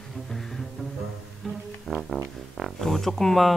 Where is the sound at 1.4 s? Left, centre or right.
Centre.